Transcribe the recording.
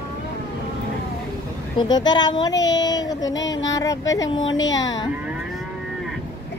Buntute ra muni, kudune ngarepe sing muni ya.